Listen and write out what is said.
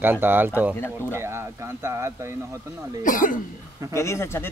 Canta alto. Tiene altura. Porque, canta alto y nosotros no le llegamos. ¿Qué dice el chatito?